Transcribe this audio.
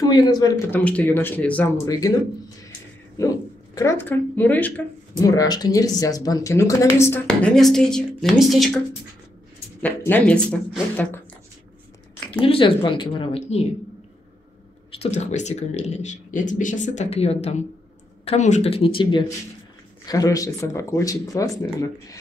Мы ее назвали, потому что ее нашли за Мурыгина. Ну, кратко, Мурышка. Мурашка, нельзя с банки. Ну-ка на место иди, на местечко. На место, вот так. Нельзя с банки воровать, не. Что ты хвостиком виляешь? Я тебе сейчас и так ее отдам. Кому же, как не тебе. Хорошая собака, очень классная она.